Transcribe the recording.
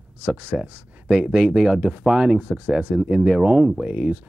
success. They are defining success in their own ways.